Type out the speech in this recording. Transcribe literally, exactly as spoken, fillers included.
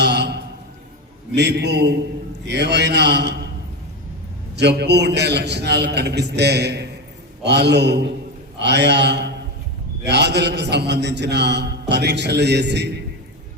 మీకు ఏమైనా జబ్బు ఉండే లక్షణాలు కనిపిస్తే వాళ్ళు ఆయా వ్యాధులకు సంబంధించిన పరీక్షలు చేసి.